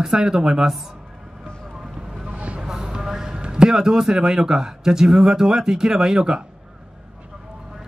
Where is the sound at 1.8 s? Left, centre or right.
Centre.